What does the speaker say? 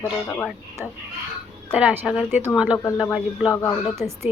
बरं वाटतं. तर आशा करते तुम्हाला लोकांना माझे ब्लॉग आवडत असतील.